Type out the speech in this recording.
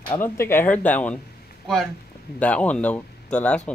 I don't think I heard that one. ¿Cuál? That one, the last one.